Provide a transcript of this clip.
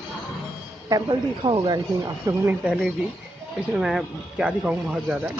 Temple देखा होगा I think आप लोगों ने पहले भी, इसमें मैं क्या दिखाऊँ बहुत ज़्यादा।